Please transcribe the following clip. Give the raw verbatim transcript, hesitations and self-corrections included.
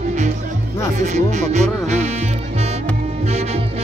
No, así es bomba, correr, ajá.